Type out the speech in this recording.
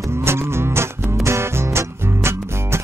(no speech)